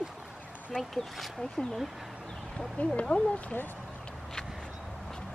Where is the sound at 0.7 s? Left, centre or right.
Centre.